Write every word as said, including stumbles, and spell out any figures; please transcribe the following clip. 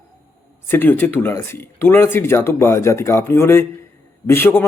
সেটি হচ্ছে তুলা রাশি। তুলা রাশির জাতক বা জাতিকা আপনি হলে বিশ্বকর্মা।